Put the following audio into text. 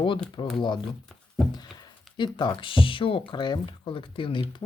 Про владу. І так, що Кремль, колективний